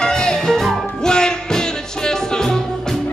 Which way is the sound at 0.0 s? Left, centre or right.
Centre.